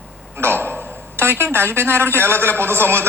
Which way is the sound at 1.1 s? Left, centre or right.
Right.